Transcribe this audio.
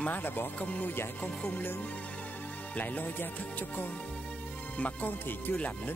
Má đã bỏ công nuôi dạy con khôn lớn, lại lo gia thất cho con, mà con thì chưa làm nên.